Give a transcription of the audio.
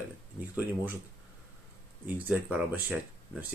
Никто не может их взять, порабощать.